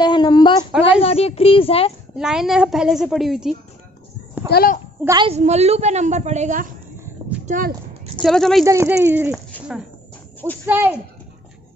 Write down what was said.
है नंबर और ये क्रीज है, लाइन है पहले से पड़ी हुई थी। चलो गाइस मल्लू पे नंबर पड़ेगा। चल चलो चलो इधर इधर इधर, हाँ। उस साइड।